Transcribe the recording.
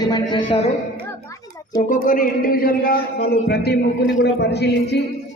చేస్తారు. ఒక్కొక్కరు ఇండివిజువల్గా వాళ్ళు ప్రతి ముగ్గుని కూడా పరిశీలించి.